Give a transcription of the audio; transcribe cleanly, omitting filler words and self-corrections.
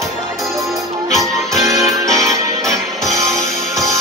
(no speech)